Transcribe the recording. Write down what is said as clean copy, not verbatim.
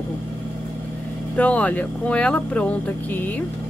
Então, olha, com ela pronta aqui.